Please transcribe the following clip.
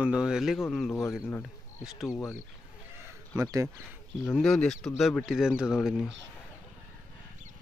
ಒಂದು ಎಲ್ಲಿಗೂ ಒಂದೊಂದು ಹೂವಾಗಿದೆ ನೋಡಿ, ಎಷ್ಟು ಹೂವಾಗಿದೆ. ಮತ್ತು ಇಲ್ಲೊಂದೇ ಒಂದು ಎಷ್ಟು ಉದ್ದ ಬಿಟ್ಟಿದೆ ಅಂತ ನೋಡಿ ನೀವು.